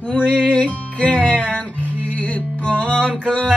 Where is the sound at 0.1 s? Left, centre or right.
Left.